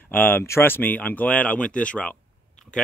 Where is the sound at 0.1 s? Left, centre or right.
Left.